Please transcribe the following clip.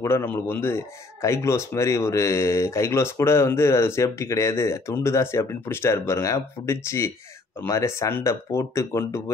கூட நம்மளுக்கு வந்து கை க்ளோஸ் மாதிரி ஒரு கை க்ளோஸ் கூட வந்து அது சேஃப்டி கிடையாது, துண்டு தான் சேஃப்டின்னு பிடிச்சிட்டாரு பாருங்க. பிடிச்சி ஒரு மாதிரி சண்டை போட்டு கொண்டு போய்.